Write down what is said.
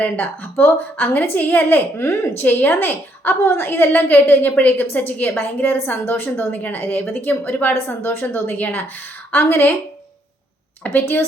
അപ്പോൾ അങ്ങനെ ചെയ്യല്ലേ? ചെയ്യാന്നേ. അപ്പോൾ ഇതെല്ലാം കേട്ട് കഴിഞ്ഞപ്പോഴേക്കും സച്ചിക്ക് ഭയങ്കര സന്തോഷം തോന്നുകയാണ്. രേവതിക്കും ഒരുപാട് സന്തോഷം തോന്നുകയാണ്. അങ്ങനെ പിറ്റേ.